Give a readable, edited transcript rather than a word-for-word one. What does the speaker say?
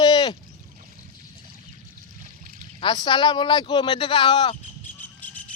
আসসালামু আলাইকুম, এদিকে আহ।